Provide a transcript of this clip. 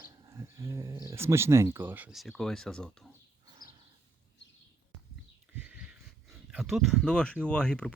Смачненького щось, якогось азоту. А тут до вашої уваги.